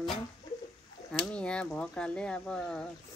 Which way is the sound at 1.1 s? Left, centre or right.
Centre.